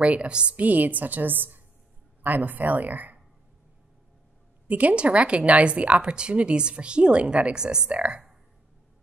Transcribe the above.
Rate of speed, such as, I'm a failure. Begin to recognize the opportunities for healing that exist there.